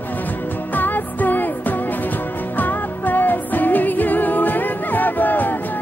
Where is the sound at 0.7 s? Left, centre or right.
Left.